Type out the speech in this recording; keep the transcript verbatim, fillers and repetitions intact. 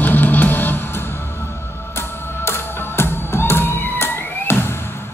(no speech)